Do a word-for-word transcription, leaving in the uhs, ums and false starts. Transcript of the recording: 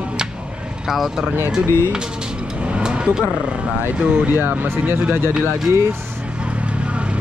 Kalternya itu ditukar. Nah, itu dia mesinnya sudah jadi lagi.